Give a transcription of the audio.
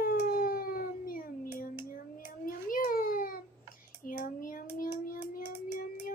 Yum, yum, yum, yum, yum, yum. Yum, yum, yum, yum, yum, yum, yum.